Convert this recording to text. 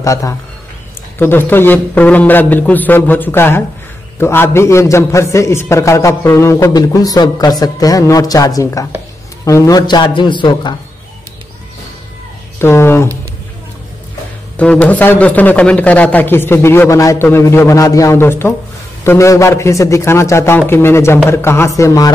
था। तो दोस्तों ये प्रॉब्लम मेरा बिल्कुल सॉल्व हो चुका है। तो आप भी एक जम्फर से इस प्रकार का प्रॉब्लम को बिल्कुल सॉल्व कर सकते हैं, not charging का और not charging show का। तो बहुत सारे दोस्तों ने कमेंट कर रहा था कि इस पे वीडियो बनाए, तो मैं वीडियो बना दिया हूं दोस्तों। तो मैं एक बार फिर से दिखाना चाहता हूं कि मैंने जम्फर कहां से मारा।